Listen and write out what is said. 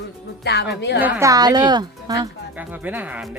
จ่าแบบนี้เหรอ จ่าเลยฮะ การมาเป็นอาหาร